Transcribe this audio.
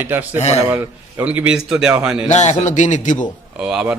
এটা আসছে, পরে আবার এমনকি বীজ তো দেওয়া হয়নি? না, এখনো দিনই দিব। ও আবার।